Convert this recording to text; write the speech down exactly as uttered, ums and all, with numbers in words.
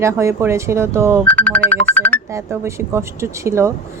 হয়ে পড়েছিল, তো মরে গেছে। তা এত বেশি কষ্ট ছিল।